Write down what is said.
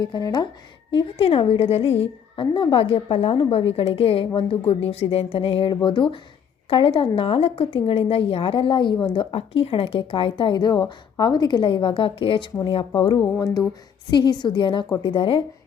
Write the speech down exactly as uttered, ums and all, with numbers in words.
ಕನ್ನಡ. ಇವತ್ತಿನ ವಿಡಿಯೋದಲ್ಲಿ ಅನ್ನಭಾಗ್ಯ ಫಲಾನುಭವಿಗಳಿಗೆ ಒಂದು ಗುಡ್ ನ್ಯೂಸ್ ಇದೆ ಅಂತಲೇ ಹೇಳ್ಬೋದು. ಕಳೆದ ನಾಲ್ಕು ತಿಂಗಳಿಂದ ಯಾರೆಲ್ಲ ಈ ಒಂದು ಅಕ್ಕಿ ಹಣಕ್ಕೆ ಕಾಯ್ತಾ ಇದ್ರೋ ಅವರಿಗೆಲ್ಲ ಇವಾಗ ಕೆ ಎಚ್ ಮುನಿಯಪ್ಪ ಅವರು ಒಂದು ಸಿಹಿ ಸುದ್ದಿಯನ್ನು ಕೊಟ್ಟಿದ್ದಾರೆ.